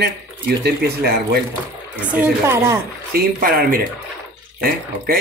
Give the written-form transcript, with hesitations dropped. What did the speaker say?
Y usted empieza a dar vuelta. Sin parar. Sin parar, mire. ¿Eh? Ok.